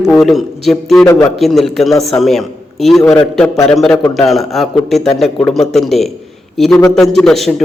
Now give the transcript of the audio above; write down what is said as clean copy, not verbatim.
പോലും ജപ്തിയുടെ വക്കിൽ നിൽക്കുന്ന സമയം ഈ ഒരൊറ്റ പരമ്പര കൊണ്ടാണ് ആ കുട്ടി തന്റെ കുടുംബത്തിന്റെ 25 ലക്ഷം.